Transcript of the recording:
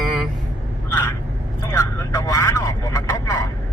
ช่วงคืนตะวาเนาะ ฝนมันตกเนาะ